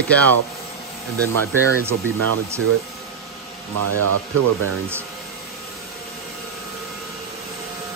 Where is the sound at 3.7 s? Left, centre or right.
Right.